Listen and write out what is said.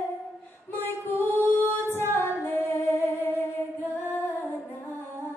măicuța legăna.